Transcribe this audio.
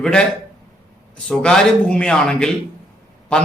ഇവിടെ സ്വകാര്യ ഭൂമിയാണെങ്കിൽ.